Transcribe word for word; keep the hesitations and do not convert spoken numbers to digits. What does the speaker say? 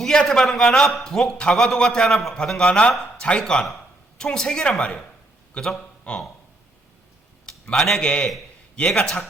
부기한테 받은 거 하나, 부엌 다과도한테 하나 받은 거 하나, 자기 거 하나. 총 세 개란 말이에요. 그죠? 어. 만약에 얘가 작